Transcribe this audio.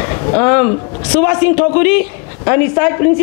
सुभाष सिंह ठकुरी अनि सहायक।